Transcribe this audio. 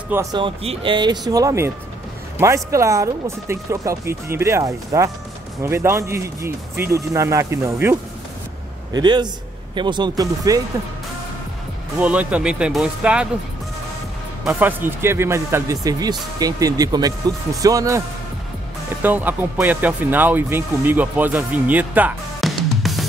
Situação aqui é esse rolamento. Mas claro, você tem que trocar o kit de embreagem, tá? Não vem dar um de filho de Nanak não, viu? Beleza? Remoção do câmbio feita. O volante também está em bom estado. Mas faz o seguinte, quer ver mais detalhes desse serviço? Quer entender como é que tudo funciona? Então acompanhe até o final e vem comigo após a vinheta.